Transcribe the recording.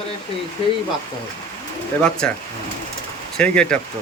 সেই বাচ্চা হবে। এই বাচ্চা সেই গেট আপ তো।